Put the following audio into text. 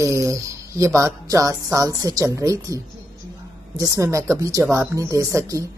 ये बात 4 साल से चल रही थी, जिसमें मैं कभी जवाब नहीं दे सकी।